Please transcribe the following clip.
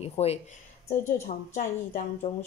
会在这场战役当中。